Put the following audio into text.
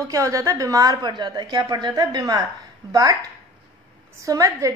क्या हो जाता है? बीमार पड़ जाता है। क्या पड़ जाता है? बीमार। But Sumit did